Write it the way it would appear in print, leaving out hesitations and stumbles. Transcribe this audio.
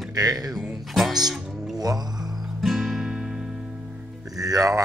EUn kasvua. Ja.